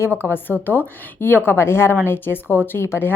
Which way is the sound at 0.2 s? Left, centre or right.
Left.